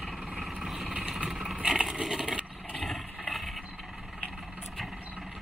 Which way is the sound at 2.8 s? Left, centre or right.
Centre.